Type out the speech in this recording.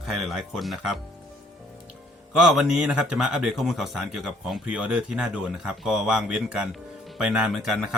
ใครหลาย ๆ คนนะครับ ก็วันนี้นะครับจะมาอัปเดตข้อมูลข่าวสารเกี่ยวกับของ pre-order ที่น่าโดนนะครับ ก็ว่างเว้นกันไปนานเหมือนกันนะครับ